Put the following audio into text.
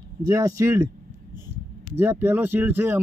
જે આ શિલ્ડ, જે આ પહેલો શિલ્ડ છે.